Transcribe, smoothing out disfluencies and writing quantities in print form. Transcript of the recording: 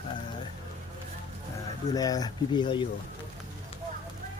ดูแลพี่ๆเขาอยู่